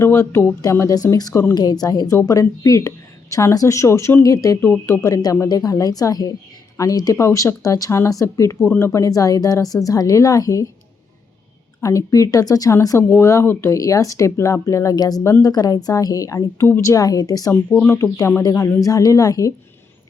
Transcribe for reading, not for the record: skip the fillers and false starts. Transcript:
सर्व तूप त्यामध्ये असं मिक्स करून घ्यायचं आहे. जोपर्यंत पीठ छान असं शोषून घेते तूप तोपर्यंत त्यामध्ये घालायचं आहे. आणि इथे पाहू शकता छान असं पीठ पूर्णपणे जाळीदार असं झालेलं आहे आणि पिठाचा छान असा गोळा होतोय. या स्टेपला आपल्याला गॅस बंद करायचा आहे आणि तूप जे आहे ते संपूर्ण तूप त्यामध्ये घालून झालेलं आहे.